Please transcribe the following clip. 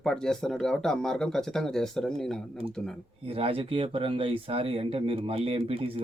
ఏర్పాటు చేస్తున్నాడు కాబట్టి ఆ మార్గం ఖచ్చితంగా చేస్తారని నేను నమ్ముతున్నాను. ఈ రాజకీయ పరంగా ఈసారి అంటే మీరు మళ్ళీ ఎంపీటీసీ.